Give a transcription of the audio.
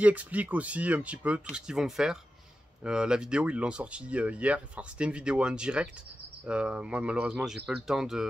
Qui explique aussi un petit peu tout ce qu'ils vont faire. La vidéo, ils l'ont sortie hier. Enfin, c'était une vidéo en direct. Moi, malheureusement, j'ai pas eu le temps de.